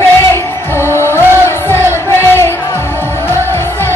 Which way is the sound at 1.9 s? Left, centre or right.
Left.